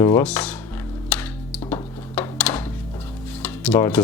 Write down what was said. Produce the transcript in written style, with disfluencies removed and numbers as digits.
Вас. Давайте.